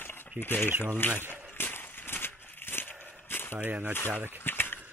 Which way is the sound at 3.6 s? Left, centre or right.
Right.